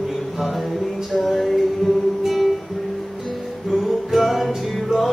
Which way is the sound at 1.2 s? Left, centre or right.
Centre.